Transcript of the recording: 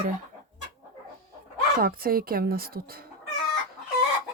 Так, це яке в нас тут?